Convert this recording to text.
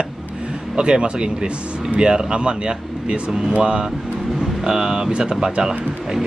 Oke, masuk Inggris biar aman ya, jadi semua bisa terbaca lah kayak gitu.